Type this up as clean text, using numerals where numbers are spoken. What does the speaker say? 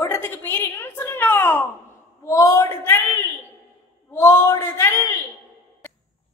ஓடுறதுக்கு பேர் என்னன்னு சொல்லணும்? ஓடுதல். ஓடுதல்.